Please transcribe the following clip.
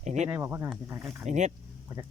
ไอ้นิด ได้บอกว่ากันเป็นการแข่งขัน ไอ้นิด